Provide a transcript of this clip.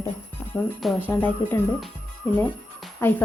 കേട്ടോ. അപ്പം ദോശ ഉണ്ടാക്കിയിട്ടുണ്ട്. പിന്നെ.